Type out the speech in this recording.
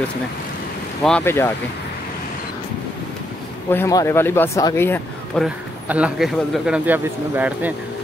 उसमें वहाँ पे जाके वो हमारे वाली बस आ गई है और अल्लाह के फज़ल करम से आप इसमें बैठते हैं।